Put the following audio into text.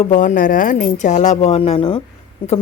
బాగున్నారా? నేను చాలా బాగున్నాను. ఇంకా.